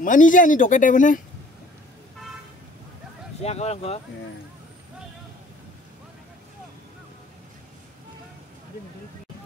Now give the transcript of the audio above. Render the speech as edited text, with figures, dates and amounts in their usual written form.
Manija ni doket dai bana. Siya ka orang ko.